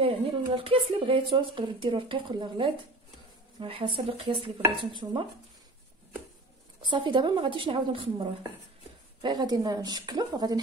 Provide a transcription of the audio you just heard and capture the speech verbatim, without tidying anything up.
يعني القياس اللي بغيتو، تقدروا ديروا رقيق ولا غليظ على حسب القياس اللي بغيتو نتوما. صافي دابا ما غاديش نعاودو نخمروه، غير غادي نشكلوه وغادي.